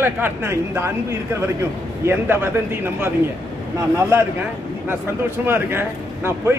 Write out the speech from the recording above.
காட்டின இந்த அன்பு இருக்கிற வரைக்கும் எந்த வதந்தியும் நம்பாதீங்க. நான் நல்லா இருக்கேன், நான் சந்தோஷமா இருக்கேன், நான் போய்.